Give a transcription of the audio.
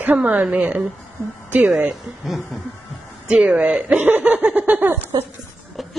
Come on, man. Do it. Do it.